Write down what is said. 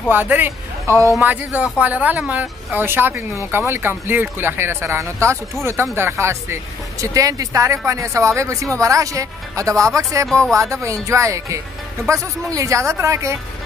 واده دی او ماجد خواله رالم او شاپینګ مې مکمل کمپلیټ کړو خیره سره. نو تاسو ټولو ته هم درخواست دی چې 33 تاریخ باندې ثوابې په سیمه به راشئ او د بابک صاحب واده به انجوای کړئ. نو بس اوس موږ له اجازت راکړئ.